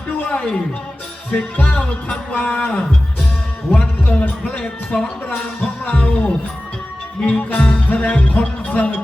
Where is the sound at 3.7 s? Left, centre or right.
Left.